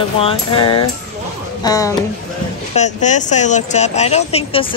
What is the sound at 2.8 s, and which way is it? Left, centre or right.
Speech, left.